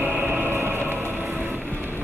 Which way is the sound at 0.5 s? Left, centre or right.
Right.